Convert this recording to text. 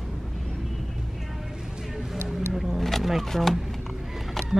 Little micro.